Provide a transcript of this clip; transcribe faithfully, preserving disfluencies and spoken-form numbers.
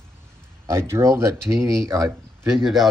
I drilled a teeny, I figured out.